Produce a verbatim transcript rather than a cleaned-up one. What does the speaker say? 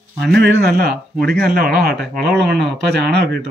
മണ്ണ് വീട് നല്ലതാ, മുടിക്ക് നല്ല വളമാട്ടെ, വളമുള്ള മണ്ണോ. അപ്പ ചാണകമൊക്കെ ഇട്ടു.